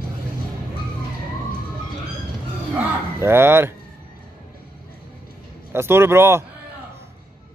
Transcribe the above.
Där. Där står det bra.